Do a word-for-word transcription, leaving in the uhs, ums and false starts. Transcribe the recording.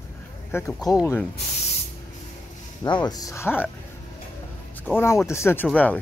Heck of cold, and now it's hot. What's going on with the Central Valley?